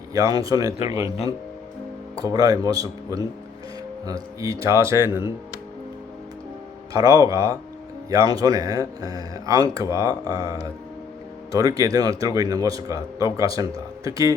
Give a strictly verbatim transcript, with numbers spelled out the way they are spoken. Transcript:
양손에 들고 있는 코브라의 모습은 어, 이 자세는 파라오가 양손에 앙크와 아, 도리깨 등을 들고 있는 모습과 똑같습니다. 특히.